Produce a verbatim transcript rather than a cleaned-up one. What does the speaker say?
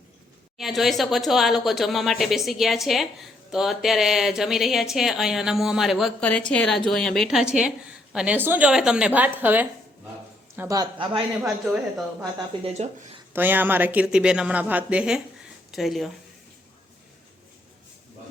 અહીંયા જોઈ શકો છો, આ લોકો જમવા માટે બેસી ગયા છે, તો અત્યારે જમી રહ્યા છે. અહીંયા નમુ અમારે વર્ક કરે છે, રાજુ અહીંયા બેઠા છે. અને શું જોવે તમને? ભાત હવે? હા, ભાત. આ ભાઈને ભાત જોવે છે તો ભાત આપી દેજો. તો અહીંયા અમારા કીર્તિબેન હમણાં ભાત દે છે, જોઈ લ્યો.